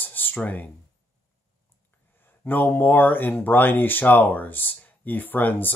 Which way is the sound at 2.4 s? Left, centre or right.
Left.